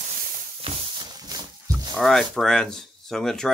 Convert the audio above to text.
All right, friends. So I'm going to try